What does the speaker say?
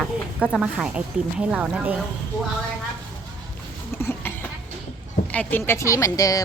ก็จะมาขายไอติมให้เรานั่นเอง ไอติมกะทิเหมือนเดิม